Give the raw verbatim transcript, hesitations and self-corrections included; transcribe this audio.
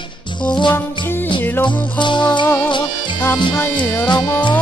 พวงขี้ลงคอ ทำให้เรางอ